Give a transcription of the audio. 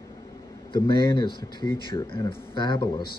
The man is a teacher and a fabulist.